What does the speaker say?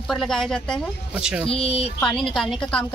ऊपर लगाया जाता है। अच्छा। ये पानी निकालने का काम।